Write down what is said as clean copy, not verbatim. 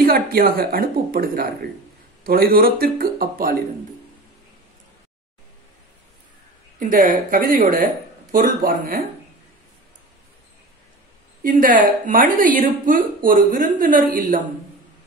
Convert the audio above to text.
வழிகாட்டியாக அனுப்பப்படுகிறார்கள் தொலைதூரத்திற்கு அப்பாலிருந்து. இந்த கவிதையோட பொருள் பாருங்க. இந்த மனித இருப்பு ஒரு விருந்தினர் இல்லம்.